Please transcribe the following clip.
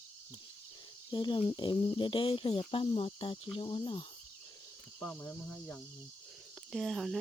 Cái là em đây đây là ba mò ta chỉ dùng nó. Ba mà em hay yang. Đây họ.